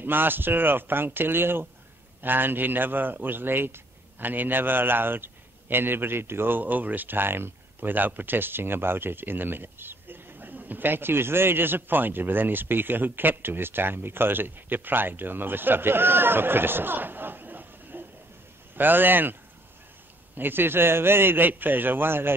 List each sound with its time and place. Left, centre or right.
0.0 s speech: right
20.3 s speech: right